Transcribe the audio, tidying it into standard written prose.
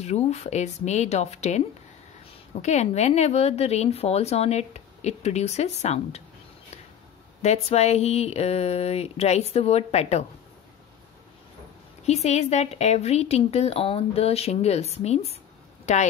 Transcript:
Roof is made of tin. Okay, and whenever the rain falls on it, it produces sound. That's why he writes the word patter. He says that every tinkle on the shingles means tile.